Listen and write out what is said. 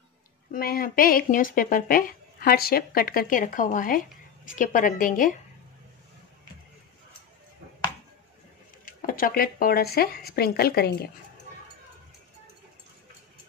मैं यहाँ पे एक न्यूज़पेपर पे heart shape cut करके रखा हुआ है, इसके ऊपर रख देंगे और चॉकलेट पाउडर से स्प्रिंकल करेंगे।